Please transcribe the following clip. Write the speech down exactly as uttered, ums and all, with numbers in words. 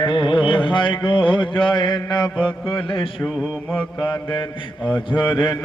হায় গো জয়নব কুলসুম কাঁদেন অঝর।